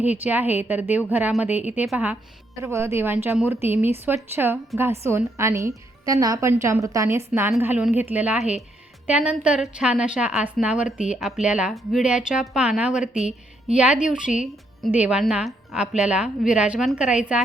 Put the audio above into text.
घ्यायची आहे. तर देवघरामध्ये इथे पहा, सर्व देवांच्या मूर्ती मी स्वच्छ घासून आणि त्यांना पंचामृताने स्नान घालून घेतलेलं आहे. त्यानंतर छान अशा आसनावरती आपल्याला विड्याच्या पानावरती या दिवशी देवांना आपल्याला विराजमान करायचं आहे.